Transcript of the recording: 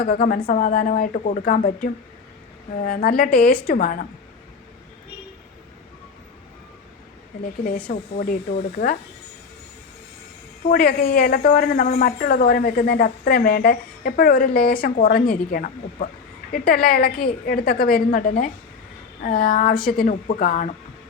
മനസ്സമാധാനമായിട്ട് കൊടുക്കാൻ പറ്റും. നല്ല ടേസ്റ്റുമാണ്. അതിലേക്ക് ലേശം ഉപ്പുപൊടി ഇട്ട് കൊടുക്കുക. ഉപ്പുപൊടിയൊക്കെ ഈ ഇലത്തോരന് നമ്മൾ മറ്റുള്ള തോരൻ വെക്കുന്നതിന്റെ അത്രയും വേണ്ട, എപ്പോഴും ഒരു ലേശം കുറഞ്ഞിരിക്കണം ഉപ്പ്. ഇട്ടെല്ലാം ഇളക്കി എടുത്തൊക്കെ വരുന്നുടനെ ആവശ്യത്തിന് ഉപ്പ് കാണും.